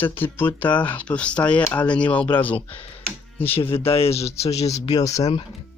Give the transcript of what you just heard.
Niestety płyta powstaje, ale nie ma obrazu. Mi się wydaje, że coś jest z BIOSem.